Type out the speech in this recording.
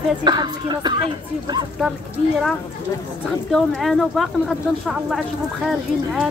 فاتحة مسكينه صحيتي وبنت الدار الكبيرة تغداو معانا، وباقي غدا ان شاء الله غنشوفهم خارجين معانا.